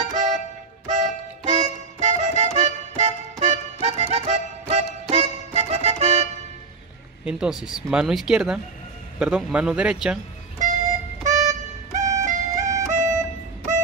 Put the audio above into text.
Entonces, mano izquierda, perdón, mano derecha.